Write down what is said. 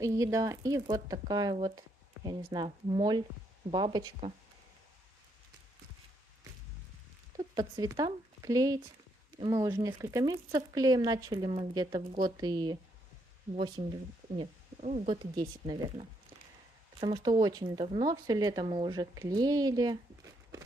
Еда. И вот такая вот, я не знаю, моль, бабочка. Тут по цветам клеить. Мы уже несколько месяцев клеим. Начали мы где-то в год и 8, нет, в год и 10, наверное. Потому что очень давно, все лето мы уже клеили.